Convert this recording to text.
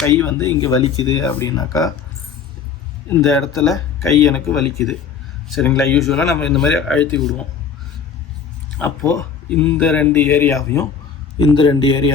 கை வந்து இங்கே வலிக்குது அப்படின்னாக்கா, இந்த இடத்துல கை எனக்கு வலிக்குது, சரிங்களா? யூஸ்வலாக நம்ம இந்த மாதிரி அழுத்தி விடுவோம். அப்போது இந்த ரெண்டு ஏரியாவையும் இந்த ரெண்டு ஏரியா.